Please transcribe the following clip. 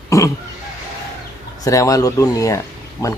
แสดงว่ารถรุ่นนี้มัน